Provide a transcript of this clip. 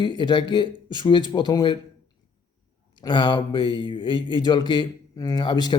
এটাকে সুয়েজ প্রথমের এই জলকে আবিষ্কার।